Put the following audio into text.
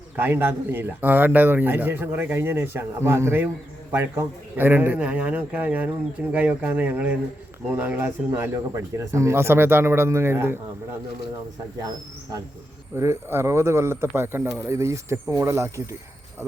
കായ ഉണ്ടാകാൻ തുടങ്ങിയില്ല. ആ, ഉണ്ടായി തുടങ്ങിയില്ല. അതിനുശേഷം കുറെ കഴിഞ്ഞതിന് ശേഷമാണ്. അപ്പൊ അത്രയും പഴക്കം. ഞാനും ചിനുകായൊക്കെ ഞങ്ങൾ മൂന്നാം ക്ലാസ്സിലും നാലിലും ഒക്കെ പഠിക്കുന്ന സമയത്ത്. ആ സമയത്താണ് ഇവിടെ നിന്ന് കഴിഞ്ഞത്. ഇവിടെ അന്ന് നമ്മൾ താമസാക്കിയ ആ കാലത്ത്. ഒരു 60 കൊല്ലത്തെ പഴക്കമുണ്ടാവില്ല ഇത് ഈ സ്റ്റെപ്പ് മോഡലാക്കിയിട്ട്. അത്.